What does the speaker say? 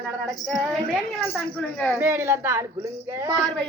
நடக்க. மேனியெல்லாம் தான் குலுங்க. மேனில தான் குலுங்க. பார்வை.